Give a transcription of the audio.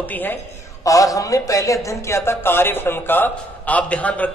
होती है। और हमने पहले अध्ययन किया था कार्यफलन का, आप ध्यान रखें।